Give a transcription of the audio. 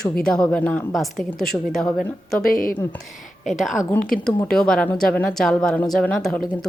সুবিধা হবে না, বাঁচতে কিন্তু সুবিধা হবে না। তবে এটা আগুন কিন্তু মোটেও বাড়ানো যাবে না, জাল বাড়ানো যাবে না, তাহলে কিন্তু।